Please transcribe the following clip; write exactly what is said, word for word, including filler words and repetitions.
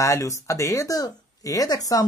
Values. അത് ഏത് ഏത് എക്സാം.